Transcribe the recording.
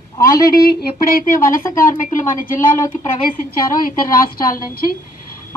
already ఎప్పుడైతే వలస కార్మికులు మన జిల్లాలోకి ప్రవేశించారో ఇతర రాష్ట్రాల నుంచి,